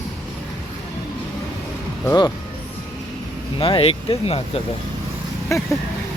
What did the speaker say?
हो नाही, एकटेच नाचत आहे.